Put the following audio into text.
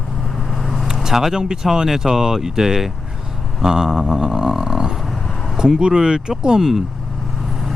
자가정비 차원에서 이제 공구를 조금